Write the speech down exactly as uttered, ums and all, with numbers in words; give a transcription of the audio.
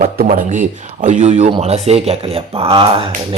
பத்து மடங்கு. ஐயோயோ, மனசே கேட்கலையாப்பா.